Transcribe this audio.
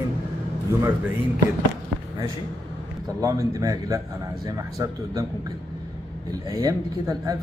ويوم 40 كده، ماشي. طلعه من دماغي، لا أنا زي ما حسبت قدامكم كده الأيام دي كده ال.